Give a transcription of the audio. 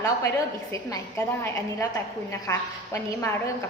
แล้วไปเริ่มอีกเซตใหม่ก็ได้ อันนี้แล้วแต่คุณนะคะ วันนี้มาเริ่มกับ